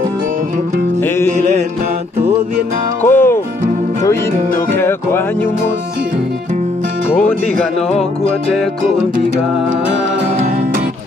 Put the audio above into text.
Ndĩrenda tũthiĩ nao. Kũ tũinũke kwanyu mũciĩ, kũndiga no kuote kũndiga.